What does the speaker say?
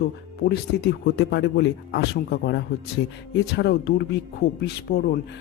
পরিস্থিতি হতে পারে বলে আশঙ্কা করা হচ্ছে। এছাড়াও দুর্ভিক্ষ, বিস্ফোরণ।